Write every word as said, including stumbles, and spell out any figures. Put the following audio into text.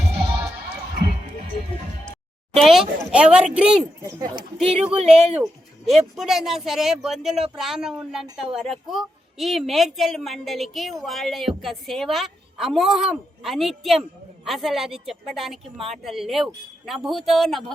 అంటే ever green, తిరుగులేదు. ఎప్పుడైనా సరే బొందులో ప్రాణం ఉన్నంత వరకు ఈ మేడ్చల్ మండలికి వాళ్ళ యొక్క సేవ అమోహం, అనిత్యం. అసలు అది చెప్పడానికి మాటలు లేవు. నభూతో నభ.